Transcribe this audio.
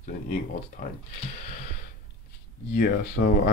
Zhenying all the time. Yeah, so